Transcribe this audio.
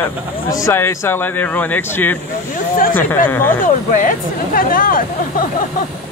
Say hello to everyone, XTube. You're such a great model, Brett. Look at that.